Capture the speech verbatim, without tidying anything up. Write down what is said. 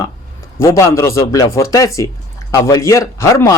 Вобан розробляв фортеці, а Вальєр – гармати.